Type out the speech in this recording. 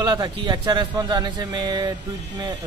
बोला था कि अच्छा रिस्पॉन्स आने से मैं ट्वीट में।